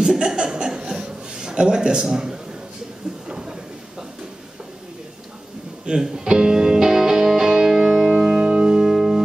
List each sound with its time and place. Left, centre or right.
0.0 s speech: centre
3.3 s a sound: right
5.9 s music: right